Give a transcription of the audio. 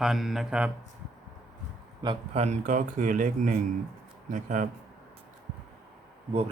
พันนะครับ หลักพันก็คือเลข1นะครับ บวก